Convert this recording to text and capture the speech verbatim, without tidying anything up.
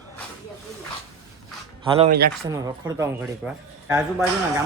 હાલો, હવે જંકશનમાં રખડતો હું ઘડીક વાર આજુબાજુના.